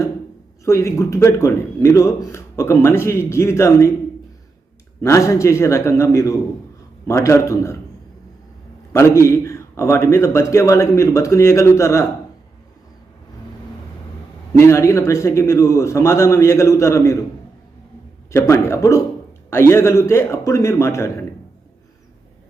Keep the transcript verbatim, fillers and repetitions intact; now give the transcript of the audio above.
So ఇది గుర్తుపెట్టుకోండి. మీరు ఒక మనిషి జీవితాల్ని నాశనం చేసే రకంగా మీరు మాట్లాడుతున్నారు. వాళ్ళకి వాటి మీద బతికే వాళ్ళకి మీరు బతుకునియగలుగుతారా? నేను అడిగిన ప్రశ్నకి మీరు సమాధానం ఇవ్వగలుగుతారా? మీరు చెప్పండి. అప్పుడు అయ్యగలిగితే అప్పుడు మీరు మాట్లాడండి.